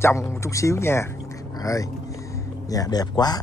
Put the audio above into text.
Trong chút xíu nha. Đây, nhà đẹp quá.